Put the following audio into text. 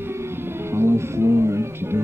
Hollow floor, empty.